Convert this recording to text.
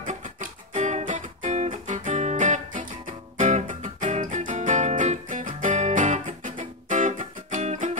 (no speech)